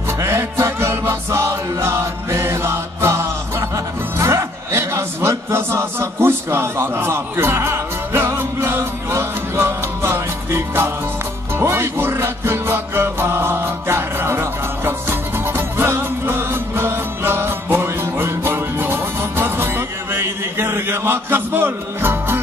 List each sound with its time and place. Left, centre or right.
0.2 s music: right